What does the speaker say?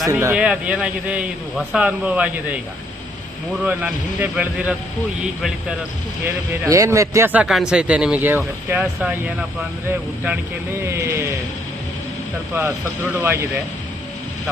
ನನಗೆ ಅದೇನಾಗಿದೆ, ಇದು ಹೊಸ ಅನುಭವ ಆಗಿದೆ. ಈಗ ಮೂರು ನಾನು ಹಿಂದೆ ಬೆಳೆದಿರೋದಕ್ಕೂ ಈಗ ಬೆಳೀತಾ ಇರೋದಕ್ಕೂ ಬೇರೆ ಬೇರೆ. ಏನ್ ವ್ಯತ್ಯಾಸ ಕಾಣಿಸೈತೆ ನಿಮಗೆ? ವ್ಯತ್ಯಾಸ ಏನಪ್ಪ ಅಂದರೆ, ಹುಟ್ಟಾಣಿಕೆಯಲ್ಲಿ ಸ್ವಲ್ಪ ಸದೃಢವಾಗಿದೆ.